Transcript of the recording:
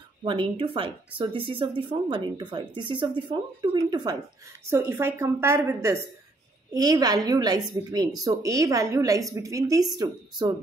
1 into 5. So this is of the form 1 into 5. This is of the form 2 into 5. So if I compare with this, A value lies between. So A value lies between these two. So